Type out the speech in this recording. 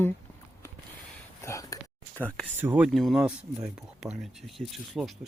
Так, сьогодні у нас, дай Бог пам'ять, яке число, що.